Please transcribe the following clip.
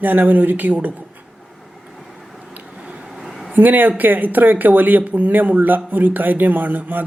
ഞാൻ അവന് ഒരുക്കി കൊടുക്കും. ഇങ്ങനെയൊക്കെ ഇത്രയൊക്കെ വലിയ പുണ്യമുള്ള ഒരു കാര്യമാണ്.